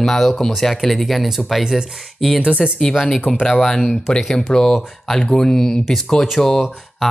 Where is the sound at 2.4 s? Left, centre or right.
Right.